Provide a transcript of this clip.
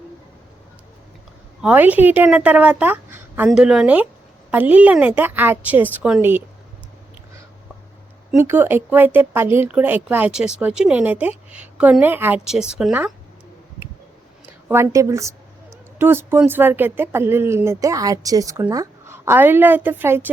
Oil heat అయిన తర్వాత అందులోనే పల్లీలను అయితే యాడ్ చేసుకోండి. మీకు ఎక్కువైతే పల్లీలు కూడా ఎక్కువ యాడ్ చేసుకోవచ్చు. నేనైతే కొన్ని యాడ్ చేసుకున్నా. 2 స్పూన్స్ వరకు అయితే పల్లీలను అయితే యాడ్ చేసుకున్నా. ఆయిల్లో అయితే ఫ్రై.